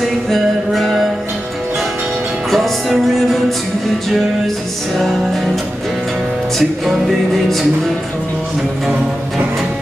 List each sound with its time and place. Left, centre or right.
0.3 s music: centre
2.5 s music: centre
4.9 s music: centre